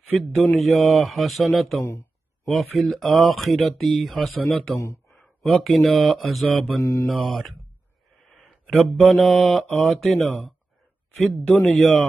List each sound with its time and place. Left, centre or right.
0.1 s speech: centre
6.8 s mantra: left
7.2 s speech: centre
8.3 s mantra: centre
11.6 s speech: centre